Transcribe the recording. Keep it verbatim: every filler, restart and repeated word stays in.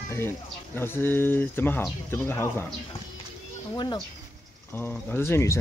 哎，老师怎么好？怎么个好法？很温柔。哦，老师是女生。